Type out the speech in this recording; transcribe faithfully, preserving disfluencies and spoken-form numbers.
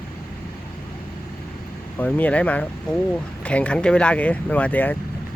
โอ้ยมีอะไรมาโอ้แข่งขันกันเวลาเกไม่ว่าแต่